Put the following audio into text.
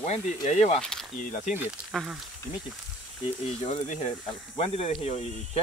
Wendy y ahí va, y la Cindy. Ajá. Y Mickey. Y yo le dije, a Wendy le dije yo, ¿y qué?